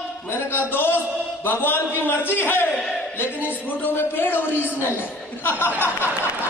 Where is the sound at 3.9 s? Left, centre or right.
Left.